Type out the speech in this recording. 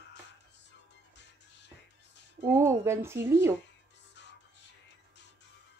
Gansilyo.